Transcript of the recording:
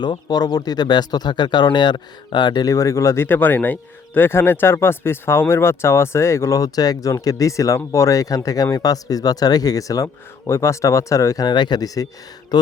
পরবর্তীতে ব্যস্ত থাকার কারণে আর ডেলিভারিগুলো দিতে পারি নাই। তো এখানে 4-5 পিস ফার্মের বাচ্চাও আছে, এগুলো হচ্ছে একজনকে দিছিলাম, পরে এখান থেকে আমি 5 পিস বাচ্চা রেখে গেছিলাম, ওই 5টা বাচ্চারা ওইখানে রেখে দিছি। তো।